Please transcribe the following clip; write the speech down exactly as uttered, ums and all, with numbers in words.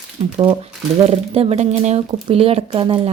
അപ്പോൾ ഇത് വെറുതെ ഇവിടെ ഇങ്ങനെ കുപ്പിയിൽ കിടക്കുക.